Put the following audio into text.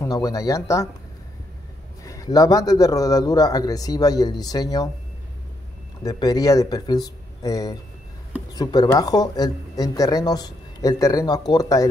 Una buena llanta. La banda de rodadura agresiva y el diseño de perilla de perfil súper bajo. En terrenos, el terreno acorta el